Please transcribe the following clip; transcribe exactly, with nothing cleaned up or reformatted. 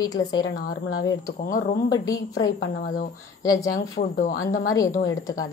வீட்டில் செய்கிற நார்மலாகவே எடுத்துக்கோங்க. ரொம்ப டீப் ஃப்ரை பண்ணவதோ இல்லை ஜங்க் ஃபுட்டோ அந்த மாதிரி எதுவும் எடுத்துக்காதீங்க.